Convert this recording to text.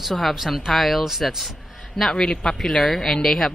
Also have some tiles that's not really popular, and they have